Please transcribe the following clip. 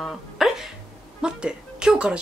あれ待って、今日から。